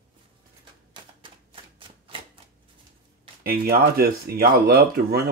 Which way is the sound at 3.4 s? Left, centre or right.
Right.